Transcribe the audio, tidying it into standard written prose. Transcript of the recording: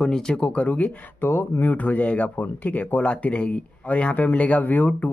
नीचे को करोगे तो म्यूट हो जाएगा फ़ोन, ठीक है, कॉल आती रहेगी। और यहाँ पे मिलेगा व्यू टू।